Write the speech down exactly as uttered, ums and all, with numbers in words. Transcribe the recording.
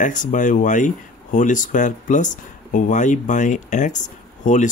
X by Y whole square plus Y by X whole.